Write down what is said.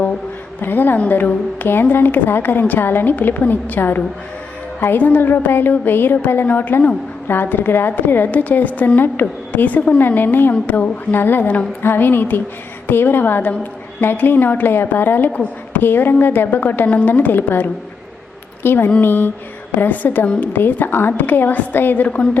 ప్రజలందరూ కేంద్రానికి సహకరించాలని పిలుపునిచ్చారు. 500 రూపాయలు, 1000 రూపాయల నోట్లను రాత్రికి రాత్రి రద్దు చేస్తున్నట్టు తీసుకున్న నిర్ణయంతో నల్లధనం, అవినీతి, తీవ్రవాదం, నకిలీ నోట్ల వ్యాపారాలకు తీవ్రంగా దెబ్బకొట్టనుందని తెలిపారు. ఇవన్నీ ప్రస్తుతం దేశ ఆర్థిక వ్యవస్థ ఎదుర్కొంటున్న.